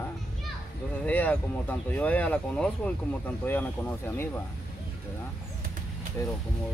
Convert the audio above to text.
Entonces ella, como tanto yo a ella la conozco y como tanto ella me conoce a mí, va, ¿verdad? Pero como